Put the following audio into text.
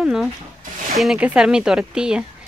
No, tiene que estar mi tortilla.